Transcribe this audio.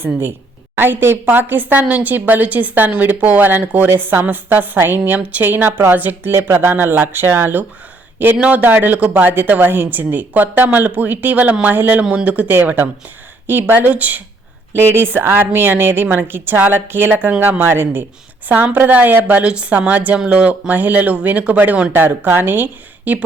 అయితే పాకిస్తాన్ నుంచి బలూచిస్తాన్ విడిపోవాలని కోరే సంస్థ, సైన్యం, చైనా ప్రాజెక్టులే ప్రధాన లక్ష్యాలు. ఎన్నో దాడులకు బాధ్యత వహించింది. కొత్త మలుపు ఇటీవల మహిళలు ముందుకు తేవటం. ఈ బలూచ్ లేడీస్ ఆర్మీ అనేది మనకి చాలా కీలకంగా మారింది. సాంప్రదాయ బలూచ్ సమాజంలో మహిళలు వెనుకబడి ఉంటారు. కానీ ఇప్పుడు.